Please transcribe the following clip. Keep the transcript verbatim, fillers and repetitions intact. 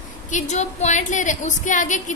कि जो पॉइंट ले रहे हैं उसके आगे।